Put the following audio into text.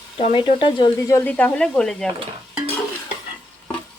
টমেটোটা জলদি জলদি তাহলে গলে যাবে।